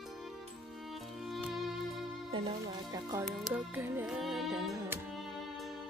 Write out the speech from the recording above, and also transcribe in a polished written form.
Để nó mà chả có những cái nữa để nó.